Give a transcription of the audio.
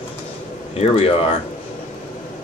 Here we are.